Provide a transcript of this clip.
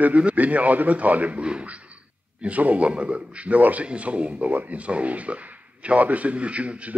Ledünü Beni Adem'e talim buyurmuştur. İnsanoğullarına vermiş. Ne varsa insanoğlunda var, insanoğlunda. Kabe senin için.